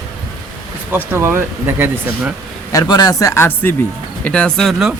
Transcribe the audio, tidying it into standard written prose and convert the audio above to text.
স্পষ্টভাবে দেখাই দিচ্ছি আপনার। এরপরে আছে আরসিবি, এটা আছে হলো।